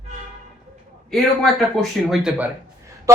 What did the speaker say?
এরকম একটা কোশ্চেন হইতে পারে।